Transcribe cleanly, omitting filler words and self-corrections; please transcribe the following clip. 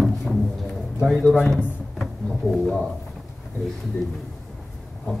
ガイドラインの方はすでに発